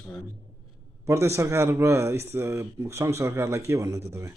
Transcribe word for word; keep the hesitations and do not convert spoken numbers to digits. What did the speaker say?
हामी। प्रदेश सरकार र सङ्घ सरकारलाई के भन्नुहुन्छ तपाईँ?